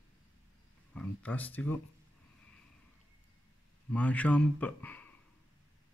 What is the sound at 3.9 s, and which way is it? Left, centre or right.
Speech, centre.